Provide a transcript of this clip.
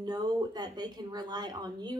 Know that they can rely on you.